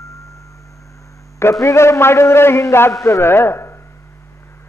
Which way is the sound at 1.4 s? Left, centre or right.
Left.